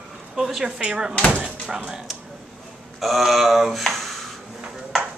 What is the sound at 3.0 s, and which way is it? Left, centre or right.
Speech, centre.